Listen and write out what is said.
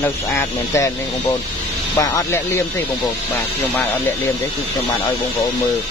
នៅស្អាតមែនតើនេះបងប្អូន។ បាទ អត់លាក់លៀមទេបងប្អូន។ បាទ ខ្ញុំបាទអត់លាក់លៀមទេ គឺខ្ញុំបានឲ្យបងប្អូនមើល។